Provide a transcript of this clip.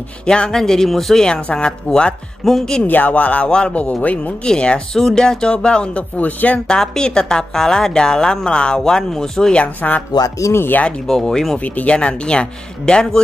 Yang akan jadi musuh yang sangat kuat. Mungkin di awal-awal BoBoiBoy mungkin ya sudah coba untuk fusion, tapi tetap kalah dalam melawan musuh yang sangat kuat ini ya di BoBoiBoy Movie 3 nantinya. Dan ku